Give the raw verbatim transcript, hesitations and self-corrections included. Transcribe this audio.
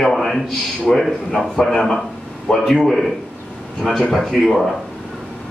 Wananchi wetu na kufanya wajue tunachotakiwa.